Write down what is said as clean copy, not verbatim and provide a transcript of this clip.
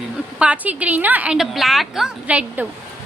పాచి green and black, red.